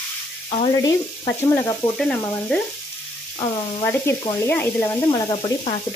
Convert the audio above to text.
Already பச்சை மிளகாய் போட்டு நம்ம வந்து வதக்கியிருக்கோம் இல்லையா, இதில் வந்து மிளகா பொடி பார்த்துட்டு.